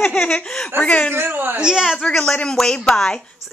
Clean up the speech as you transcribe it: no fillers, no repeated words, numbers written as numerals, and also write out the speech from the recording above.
That's a good one. Yes, we're going to let him wave bye.